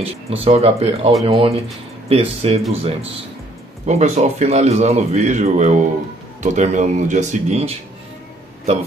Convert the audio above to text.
No seu HP Allione PC200. Bom pessoal, finalizando o vídeo, eu tô terminando no dia seguinte. Tava